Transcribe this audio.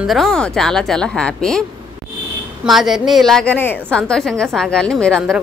అందరం చాలా చాలా హ్యాపీ. మా జర్నీ ఇలాగనే సంతోషంగా సాగాలని మీరందరూ.